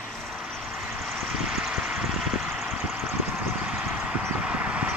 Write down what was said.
(no speech)